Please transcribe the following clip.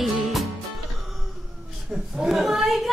Oh my.